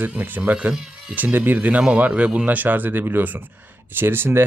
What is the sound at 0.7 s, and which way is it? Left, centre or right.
Speech, centre.